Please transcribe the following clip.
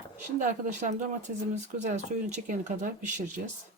Şimdi arkadaşlar domatesimiz güzel suyunu çekene kadar pişireceğiz.